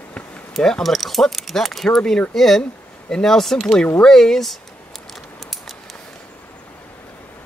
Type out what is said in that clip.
Okay, I'm going to clip that carabiner in and now simply raise.